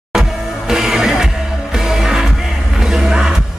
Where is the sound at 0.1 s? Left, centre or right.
Centre.